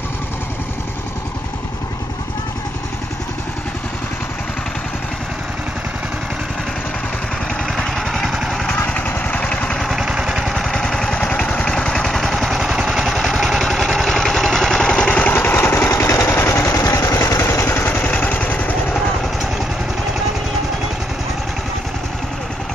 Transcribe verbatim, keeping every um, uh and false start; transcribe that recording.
(no speech)